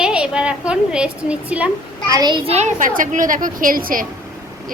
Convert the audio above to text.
এবার এখন রেস্ট নিচ্ছিলাম। আর এই যে বাচ্চাগুলো দেখো খেলছে।